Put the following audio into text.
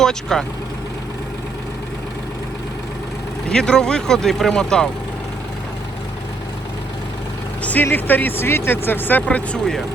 Точка. Гідровиходи примотав. Всі ліхтарі світяться, все працює.